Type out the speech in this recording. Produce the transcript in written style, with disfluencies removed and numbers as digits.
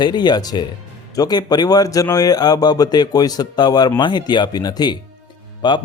થઈ રહ્યા છે. જોકે પરિવારજનોએ આ બાબતે કોઈ સત્તાવાર માહિતી આપી નથી. પાપ.